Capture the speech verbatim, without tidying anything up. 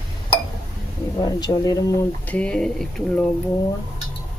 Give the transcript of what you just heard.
এবার জলের মধ্যে একটু লবণ।